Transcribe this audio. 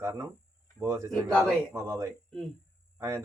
కారణం భోగ శ్రీశైలం బాబాయ్. మా బాబాయ్. ఆయన.